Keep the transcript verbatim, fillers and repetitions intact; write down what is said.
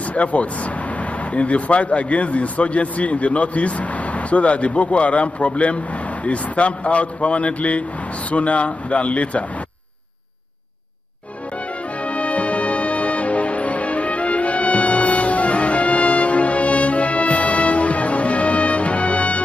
Efforts in the fight against the insurgency in the Northeast so that the Boko Haram problem is stamped out permanently sooner than later.